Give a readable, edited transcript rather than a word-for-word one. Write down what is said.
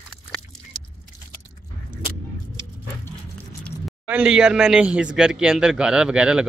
Finally यार मैंने इस घर के अंदर गारा वगैरह लगा।